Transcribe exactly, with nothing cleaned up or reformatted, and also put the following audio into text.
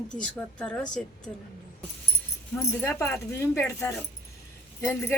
తీసుకొస్తారో చెప్తానండి. ముందుగా పాత బియ్యం పెడతారు. ఎందుకంటే.